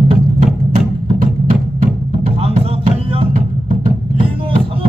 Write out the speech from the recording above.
강서 8년 인호 3호.